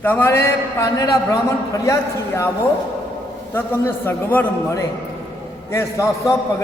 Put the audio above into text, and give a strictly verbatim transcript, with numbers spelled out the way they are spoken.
તમારે પાનેરા બ્રાહ્મણ ફરિયાદથી આવો તો તમને સગવડ મળે કે સો સો પગ.